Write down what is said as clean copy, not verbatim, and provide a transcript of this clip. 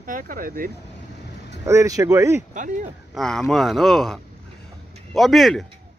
É, cara, é dele. Cadê ele? Chegou aí? Tá ali, ó. Ah, mano, ô. Ô, Abílio.